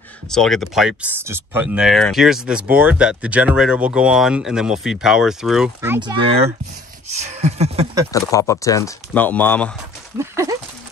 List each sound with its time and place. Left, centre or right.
0.3 s speech: centre
7.2 s speech: centre
8.1 s speech: centre
10.1 s speech: centre